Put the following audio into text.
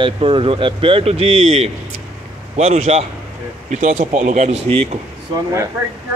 É perto de Guarujá, litoral de São Paulo, lugar dos ricos. Só não é perto de